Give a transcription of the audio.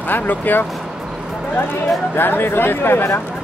Ma'am, look here. Janhvi, to this camera.